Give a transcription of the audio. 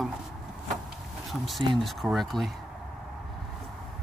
If I'm seeing this correctly.